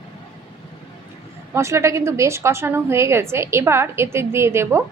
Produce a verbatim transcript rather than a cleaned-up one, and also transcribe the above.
মশলাটা কিন্তু বেশ কষানো হয়ে গেছে। এবার এতে দিয়ে দেব।